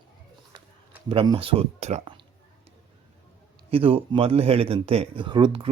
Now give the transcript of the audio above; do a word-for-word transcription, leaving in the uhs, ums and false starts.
ಬ್ರಹ್ಮಸೂತ್ರ. ಇದು ಮೊದಲು ಹೇಳಿದಂತೆ ಹೃದ್.